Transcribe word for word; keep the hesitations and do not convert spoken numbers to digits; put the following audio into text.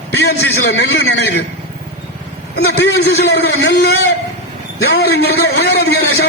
டிஎன்சிசில நெல்லு நினையுது. இந்த டிஎன்சிசில இருக்கிற நெல்லு யார் இங்க இருக்கிற உயர் அதிகாரி?